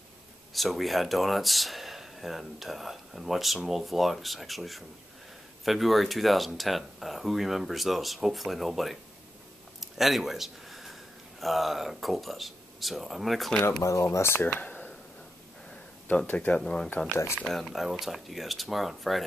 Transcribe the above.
So we had donuts and watched some old vlogs, actually from February 2010. Who remembers those? Hopefully nobody. Anyways, Colt does. So I'm going to clean up my little mess here. Don't take that in the wrong context. And I will talk to you guys tomorrow on Friday.